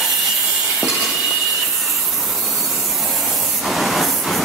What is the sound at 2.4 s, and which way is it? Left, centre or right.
Spray, centre.